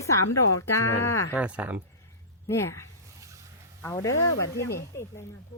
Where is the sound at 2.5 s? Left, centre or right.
Left.